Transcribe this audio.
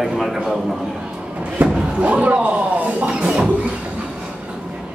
Hay que marcarla de alguna manera.